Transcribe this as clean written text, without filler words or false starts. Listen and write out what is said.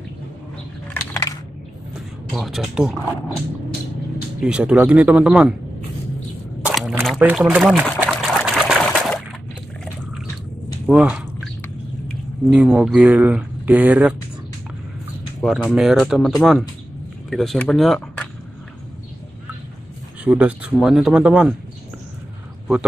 Wah, jatuh. Ih, satu lagi nih teman-teman. Mainan apa ya teman-teman? Wah, ini mobil derek warna merah teman-teman. Kita simpan ya. Sudah semuanya teman-teman. Buat